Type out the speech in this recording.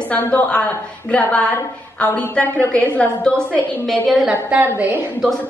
Empezando a grabar ahorita, creo que es las 12:30 de la tarde, 12.